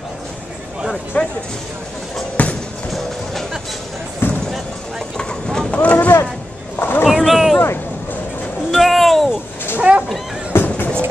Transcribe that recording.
You gotta catch it. Look at that! Oh no! No! What happened?